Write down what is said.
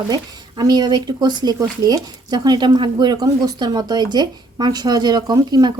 আমি এভাবে একটু কষলিয়ে কষলিয়ে যখন এটা মাখবো এরকম গোস্তর মতো, এই যে মাংস যেরকম কিমা।